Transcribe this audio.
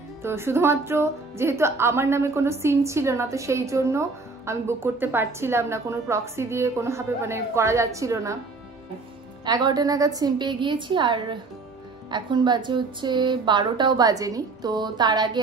তো শুধুমাত্র যেহেতু আমার নামে কোনো সিম ছিল না, তো সেই জন্য আমি বুক করতে পারছিলাম না, কোনো প্রক্সি দিয়ে কোনোভাবে মানে করা যাচ্ছিল না। 11টা নাগাদ সিম পেয়ে গিয়েছি, আর এখন বাজে হচ্ছে 12টাও বাজেনি। তো তার আগে।